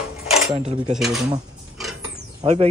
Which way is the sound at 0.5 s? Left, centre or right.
Right.